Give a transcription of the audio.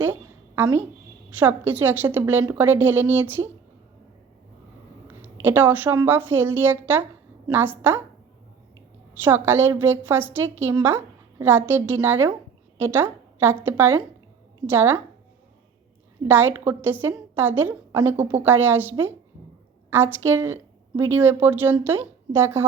আমি সব কিছু একসাথে ব্লেন্ড করে ঢেলে নিয়েছি। এটা অসম্ভব হেলদি একটা নাস্তা। সকালের ব্রেকফাস্টে কিংবা রাতের ডিনারেও এটা রাখতে পারেন। যারা ডায়েট করতেছেন তাদের অনেক উপকারে আসবে। আজকের ভিডিও এ পর্যন্তই, দেখা।